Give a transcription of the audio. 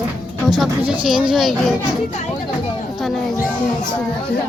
এখন সব কিছু চেঞ্জ হয়ে গিয়েছে। এখানে কি আছে দেখি।